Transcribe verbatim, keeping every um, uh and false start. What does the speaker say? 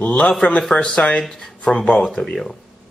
Love from the first sight from both of you.